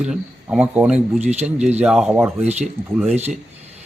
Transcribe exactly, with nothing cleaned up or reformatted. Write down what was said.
আমাকে অনেক বুঝিয়েছেন যে যা হওয়ার হয়েছে, ভুল হয়েছে।